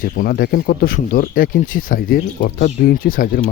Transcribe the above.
পোনা দেখেন কত সুন্দর, 1 ইঞ্চি সাইজের অর্থাৎ 2 ইঞ্চি সাইজের।